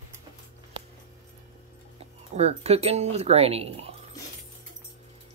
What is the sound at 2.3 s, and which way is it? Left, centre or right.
Speech, right.